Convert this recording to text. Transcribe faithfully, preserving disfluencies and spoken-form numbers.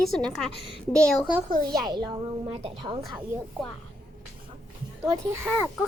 ที่สุดนะคะ เดลก็คือใหญ่รองลงมาแต่ท้องขาวเยอะกว่า ตัวที่ห้าก็